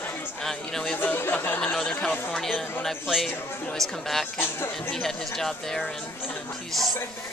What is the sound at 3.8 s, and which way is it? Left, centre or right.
Speech, centre.